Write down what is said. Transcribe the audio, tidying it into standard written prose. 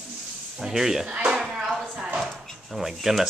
I hear you. An eye on her all the time. Oh my goodness.